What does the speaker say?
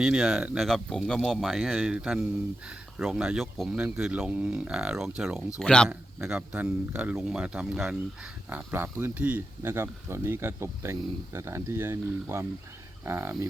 นี้เนี่ยนะครับผมก็มอบหมายให้ท่าน รองนายกผมนั่นคือรองฉลองสวนนะครับท่านก็ลงมาทำการ ปราบพื้นที่นะครับตอนนี้ก็ตกแต่งสถานที่ให้มีความ มี